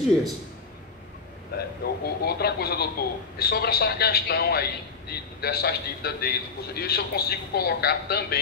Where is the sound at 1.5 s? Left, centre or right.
Left.